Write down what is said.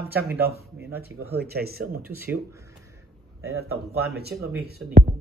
500.000 đồng, vì nó chỉ có hơi chảy xước một chút xíu. Đấy là tổng quan về chiếc âm ly. Xuân Đỉnh cũng.